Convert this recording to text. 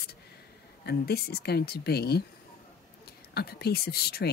And this is going to be up a piece of string.